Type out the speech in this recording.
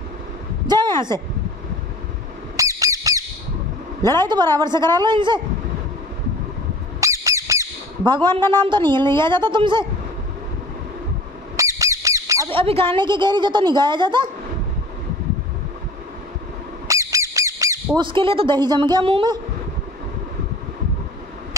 जाओ यहाँ से। लड़ाई तो बराबर से करा लो इनसे। भगवान का नाम तो नहीं लिया जाता तुमसे। अभी अभी गाने की कह रही जो तो नहीं गाया जाता, उसके लिए तो दही जम गया मुंह में।